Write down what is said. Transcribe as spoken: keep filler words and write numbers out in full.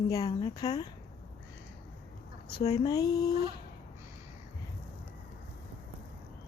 อย่างนะคะ สวยไหม?